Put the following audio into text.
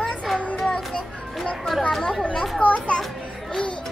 Un dulce y nos compramos unas cosas y.